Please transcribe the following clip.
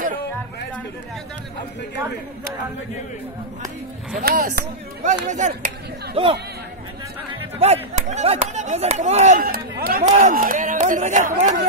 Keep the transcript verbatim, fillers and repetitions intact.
शाबाश। Come on, come on, come on, come on, brother, come on.